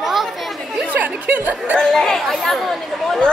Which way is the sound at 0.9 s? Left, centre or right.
Right.